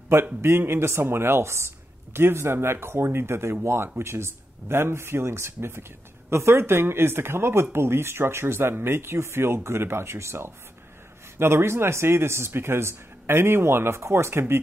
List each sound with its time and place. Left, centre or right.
0.4 s speech: right